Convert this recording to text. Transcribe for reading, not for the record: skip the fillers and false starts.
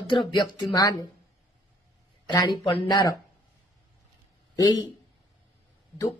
ଭଦ୍ର ବ୍ୟକ୍ତିମାନେ ରାଣୀ ପଣ୍ଡାର ଏଇ ଦୁଃଖ।